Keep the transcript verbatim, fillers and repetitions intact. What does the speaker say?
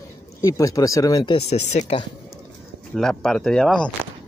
Y pues posteriormente se seca la parte de abajo.